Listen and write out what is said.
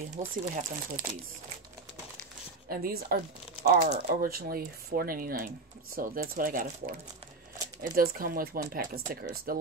We'll see what happens with these. And these are originally $4.99, so that's what I got it for. It does come with one pack of stickers. The